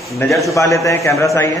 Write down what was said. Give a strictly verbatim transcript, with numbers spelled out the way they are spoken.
नजर छुपा लेते हैं, कैमरा सही है।